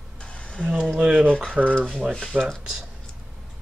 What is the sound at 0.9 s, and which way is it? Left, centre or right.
Speech, centre.